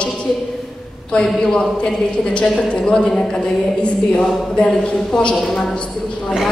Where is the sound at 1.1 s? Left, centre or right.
Centre.